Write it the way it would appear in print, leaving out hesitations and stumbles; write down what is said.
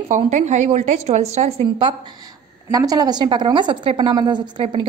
Fountain high voltage 12 star sink pop. நம்ம channel first time பார்க்குறவங்க subscribe பண்ணாமல் இருந்தால் சப்ஸ்கிரைப் பண்ணிக்கோங்க.